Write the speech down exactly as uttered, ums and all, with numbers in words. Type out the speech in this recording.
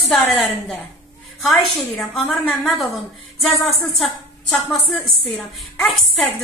İdarələrində. Xahiş edirəm, Anar Məmmədovun cəzasını çat çatmasını istəyirəm. Əks təqdirdə.